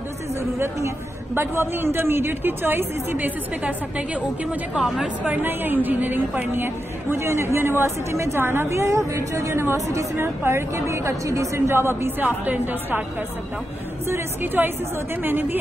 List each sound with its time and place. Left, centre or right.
0.4 s a woman's voice: right
3.6 s a woman's voice: centre
4.7 s speech: centre
5.2 s a woman's voice: right
14.0 s a woman's voice: right